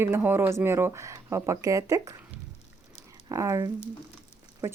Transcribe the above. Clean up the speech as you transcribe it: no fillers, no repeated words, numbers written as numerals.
Рівного розміру пакетик.